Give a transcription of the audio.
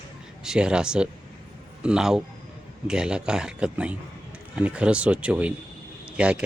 शहर असं नाव घ्यायला काय हरकत नाही आणि खरंच स्वच्छ होईल. या.